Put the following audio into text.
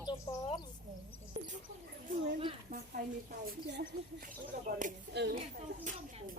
ตัวปลอม มาใครมีไฟ เออ